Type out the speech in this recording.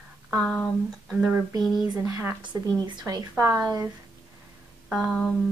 And there were beanies and hats, the beanies 25.